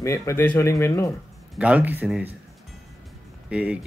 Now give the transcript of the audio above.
මේ ප්‍රදේශ වලින් වෙන්න ඕන. ගල්කිස්ස නේද සර්? ඒ.